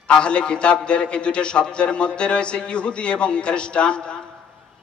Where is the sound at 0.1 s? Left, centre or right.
Left.